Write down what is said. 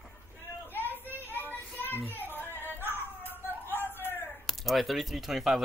All right, 33-25.